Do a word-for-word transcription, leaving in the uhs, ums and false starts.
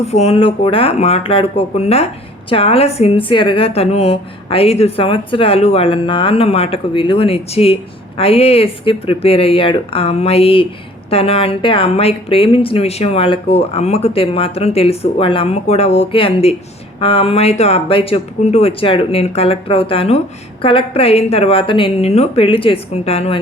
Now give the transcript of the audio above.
ఫోన్లో కూడా మాట్లాడుకోకుండా చాలా సిన్సియర్గా తను ఐదు సంవత్సరాలు వాళ్ళ నాన్న మాటకు విలువనిచ్చి ఐఏఎస్కి ప్రిపేర్ అయ్యాడు. ఆ అమ్మాయి తన అంటే ఆ అమ్మాయికి ప్రేమించిన విషయం వాళ్ళకు అమ్మకు మాత్రం తెలుసు. వాళ్ళ అమ్మ కూడా ఓకే అంది. ఆ అమ్మాయితో ఆ అబ్బాయి చెప్పుకుంటూ వచ్చాడు, నేను కలెక్టర్ అవుతాను, కలెక్టర్ అయిన తర్వాత నేను నిన్ను పెళ్లి చేసుకుంటాను అని.